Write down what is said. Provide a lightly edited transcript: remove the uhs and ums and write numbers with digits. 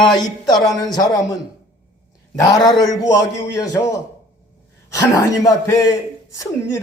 입다라는 사람은 나라를 구하기 위해서 하나님 앞에 승리를.